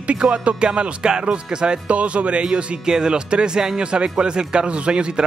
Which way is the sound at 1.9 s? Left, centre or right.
Right.